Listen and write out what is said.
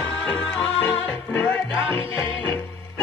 We're dominate.